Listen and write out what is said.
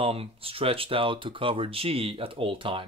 Stretched out to cover G at all times.